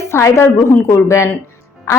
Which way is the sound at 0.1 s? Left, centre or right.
Left.